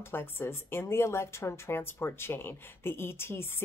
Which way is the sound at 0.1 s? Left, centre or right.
Left.